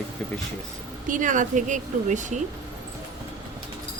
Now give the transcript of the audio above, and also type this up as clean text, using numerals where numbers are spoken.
একটু বেশি আছে। 3 আনা থেকে একটু বেশি।